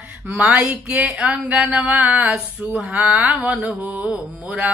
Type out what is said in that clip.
माई के अंगनवा सुहावन हो मोरा।